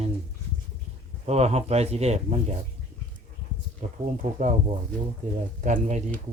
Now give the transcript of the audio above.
น เพราะว่าเฮาไปทีแรกมันก็ภูมิผู้เก่าบอกอยู่ แต่ว่ากันไว้ดีก